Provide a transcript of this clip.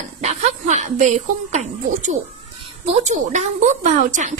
Đã khắc họa về khung cảnh vũ trụ. Vũ trụ đang bước vào trạng.